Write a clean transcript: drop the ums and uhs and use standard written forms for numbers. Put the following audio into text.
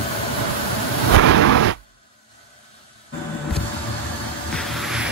(no speech)